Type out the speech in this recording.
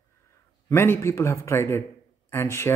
Many people have tried it and shared.